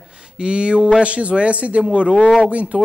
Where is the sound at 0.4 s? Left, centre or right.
Right.